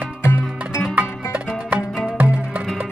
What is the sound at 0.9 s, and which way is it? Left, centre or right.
Music, right.